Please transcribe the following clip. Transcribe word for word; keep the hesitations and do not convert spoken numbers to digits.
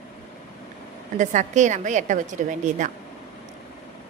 அந்த சக்கையை நம்ம எட்ட வச்சிட வேண்டியதுதான்.